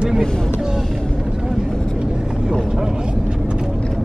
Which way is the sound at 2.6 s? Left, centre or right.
Right.